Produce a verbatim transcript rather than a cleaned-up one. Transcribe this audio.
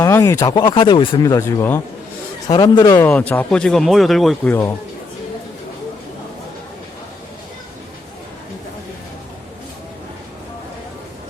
상황이 자꾸 악화되고 있습니다, 지금. 사람들은 자꾸 지금 모여들고 있고요.